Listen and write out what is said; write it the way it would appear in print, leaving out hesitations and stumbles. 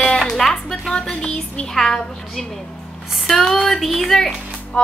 Then last but not the least, we have Jimin. So these are